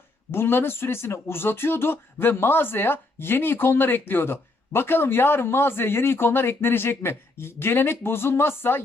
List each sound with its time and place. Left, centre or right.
0.3 s speech: left